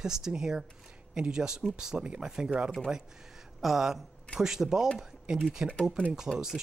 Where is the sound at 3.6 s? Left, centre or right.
Centre.